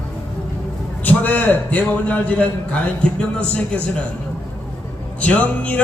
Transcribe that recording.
초대 대법원장을 지낸 가인 김병로 선생님께서는 정의를